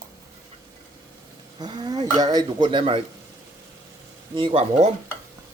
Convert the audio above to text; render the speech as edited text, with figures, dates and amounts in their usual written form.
อยากให้ทุกคนได้มา นี่ความหอม